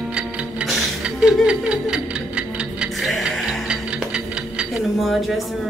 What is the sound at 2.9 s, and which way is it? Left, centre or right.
Music, centre.